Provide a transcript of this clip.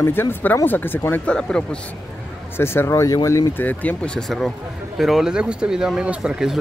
Transmitiendo, esperamos a que se conectara, pero pues se cerró, llegó el límite de tiempo y se cerró. Pero les dejo este video, amigos, para que disfruten.